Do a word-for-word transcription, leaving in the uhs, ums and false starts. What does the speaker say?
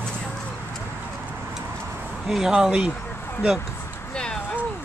Hey, Holly, look. No, I mean.